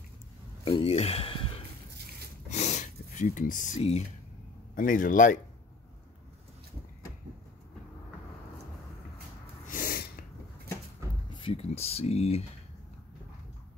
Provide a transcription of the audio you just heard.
Yeah. If you can see, I need a light. If you can see.